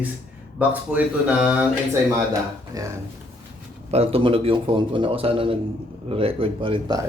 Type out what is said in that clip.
Box po ito ng ensaymada. Ayan. Parang tumunog yung phone ko na. O sana nag-record pa rin tayo.